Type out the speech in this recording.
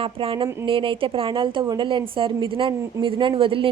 నేనైతే ప్రాణాలతో ఉండలేను సార్. మిథునాన్ని వదిలి.